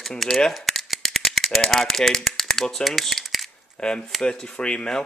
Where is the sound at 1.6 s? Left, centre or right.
Centre.